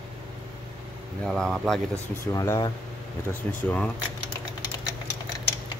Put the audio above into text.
Kounye a la, m ap lage transmisyon an la. Men transmisyon an.